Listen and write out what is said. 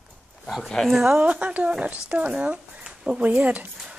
Okay. No, I don't. I just don't know. We're weird.